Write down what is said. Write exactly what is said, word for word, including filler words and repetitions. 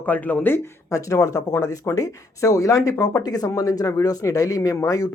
క్వాలిటీలో ఉంది. నచ్చిన వాళ్ళు తప్పకుండా తీసుకోండి. సో ఇలాంటి ప్రాపర్టీకి సంబంధించిన వీడియోస్ని డైలీ మేము మా యూట్యూబ్.